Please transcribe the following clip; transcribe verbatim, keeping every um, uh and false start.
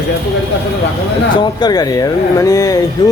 এত গাড়ি তো আসলে রাখা যায় না। চমৎকার গাড়ি, মানে হিউজ।